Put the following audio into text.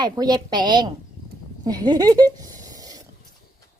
พ่อใหญ่แปง